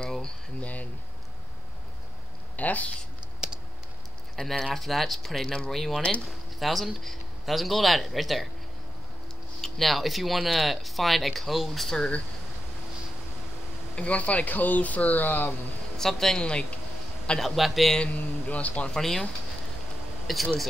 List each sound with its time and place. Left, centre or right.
0.0 s a sound: centre
0.6 s a sound: left
2.5 s speech: left
4.4 s speech: centre
9.6 s speech: centre
13.9 s speech: left
16.0 s a man's voice: centre
17.9 s a man's voice: left
18.9 s speech: centre
20.3 s speech: centre